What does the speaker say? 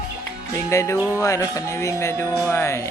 วิ่งได้ด้วย รถคันนี้วิ่งได้ด้วย